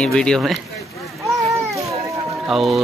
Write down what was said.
Video में। और।